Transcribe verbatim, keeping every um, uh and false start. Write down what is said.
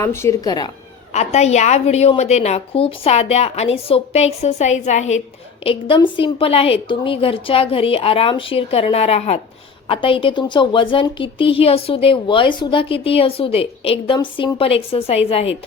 आरामशीर करा. आता या व्हिडिओमध्ये ना खूप साध्या आणि सोप्या एक्सरसाइज आहेत, एकदम सिंपल आहेत, तुम्ही घरच्या घरी आरामशीर करणार आहात. आता इथे तुमचं वजन कितीही असू दे, वय सुद्धा कितीही असू दे, एकदम सिंपल एक्सरसाइज आहेत.